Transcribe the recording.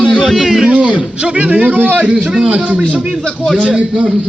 Що він герой, що він робить, що він захоче. Я не кажу, що